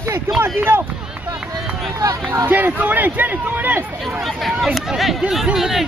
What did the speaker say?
Come on, Dino. Jaden, throw it in. Jaden, throw it in. Hey, Dylan, Dylan, look at